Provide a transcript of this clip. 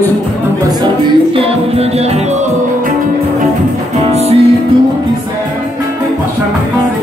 Não vai saber o que é um grande amor. Se tu quiser, basta dizer.